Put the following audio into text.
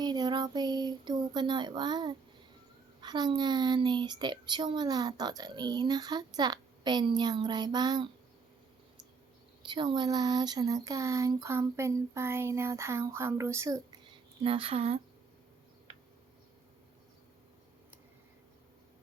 เดี๋ยวเราไปดูกันหน่อยว่า พลังงานใน step ช่วงเวลาต่อจากนี้นะคะ จะเป็นอย่างไรบ้าง ช่วงเวลาสถานการณ์ความเป็นไปแนวทางความรู้สึกนะคะ